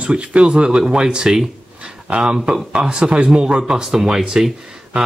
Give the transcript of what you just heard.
Which feels a little bit weighty, but I suppose more robust than weighty.